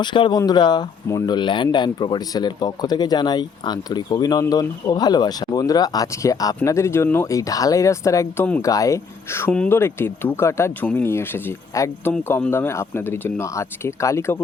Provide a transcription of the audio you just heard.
নমস্কার বন্ধুরা, Mondal land and property সেলের পক্ষ থেকে জানাই আন্তরিক অভিনন্দন ও ভালোবাসা। বন্ধুরা, আজকে আপনাদের জন্য এই ঢালাই রাস্তার একদম গায়ে সুন্দর একটি 2 কাঠা জমি নিয়ে এসেছি একদম কম দামে আপনাদের জন্য। আজকে কালিকাপুর।